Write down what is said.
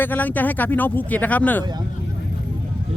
เป็นกำลังใจให้กับพี่น้องภูเก็ตนะครับเนอะ